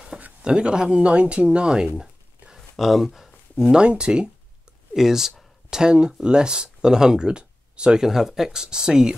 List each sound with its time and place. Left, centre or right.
0.4 s speech: centre
2.8 s speech: centre
3.7 s speech: centre
4.9 s speech: centre
5.9 s speech: centre